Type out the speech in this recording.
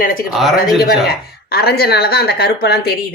நினைச்சுக்கிட்டு இருக்கக்கூடாது. இங்க பாருங்க, அரைஞ்சனாலதான் அந்த கருப்பெல்லாம் தெரியுது.